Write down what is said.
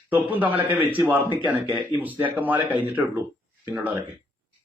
തൊപ്പും തമ്മലൊക്കെ വെച്ച് വർണ്ണിക്കാനൊക്കെ ഈ മുസ്ലിയാക്കന്മാരെ കഴിഞ്ഞിട്ടേ ഉള്ളൂ പിന്നുള്ളവരൊക്കെ.